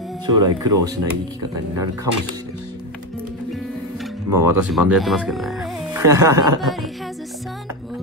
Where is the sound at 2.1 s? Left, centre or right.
Right.